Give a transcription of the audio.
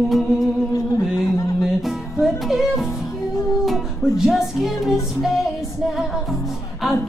Baby. But if you would just give me space now, I.